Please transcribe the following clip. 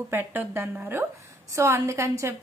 పెట్టొద్దన్నారు. So అందుకని చెప్పి.